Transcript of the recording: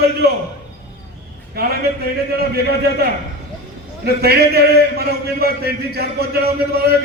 જો કાલે અમે ત્રણે જણા ભેગા થયા હતા અને ત્રણે જણે મારા ઉમેદવાર, 3 થી 4 5 જણા ઉમેદવારોએ.